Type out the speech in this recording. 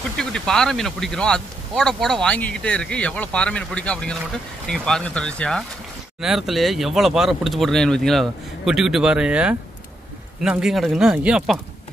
குட்டி குட்டி பாறை மீனை பிடிக்கிறோம். அது போட போட வாங்கிக்கிட்டே இருக்குது. எவ்வளோ பாறை மீனை பிடிக்கும் அப்படிங்கிறத மட்டும் நீங்கள் பாருங்கள். தொடர்ச்சியாக நேரத்துலேயே எவ்வளோ பாறை பிடிச்சி போட்டுருக்கீங்கன்னு பார்த்தீங்களா? குட்டி குட்டி பாறையை இன்னும் அங்கேயும் கிடக்குன்னா ஏன் அப்பா.